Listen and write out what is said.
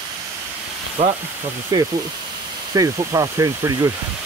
But I can see the footpath turns pretty good.